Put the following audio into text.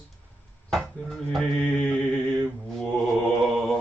Stribor.